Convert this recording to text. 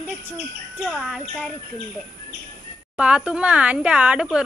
എന്റെ ചുറ്റും ആൾക്കാരൊക്കെ ഉണ്ട്. പാത്തുമ്മ, അന്റെ ആട്.